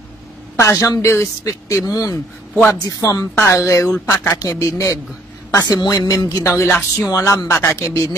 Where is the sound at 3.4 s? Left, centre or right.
Left.